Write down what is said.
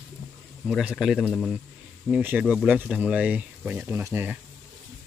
Mudah sekali teman-teman. Ini usia 2 bulan sudah mulai banyak tunasnya ya.